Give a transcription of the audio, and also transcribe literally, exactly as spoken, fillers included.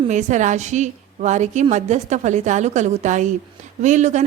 మేషరాశి వారికి మధ్యస్థ ఫలితాలు కలుగుతాయి. వీళ్ళు.